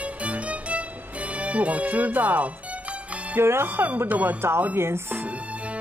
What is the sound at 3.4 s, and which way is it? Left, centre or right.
Speech, right.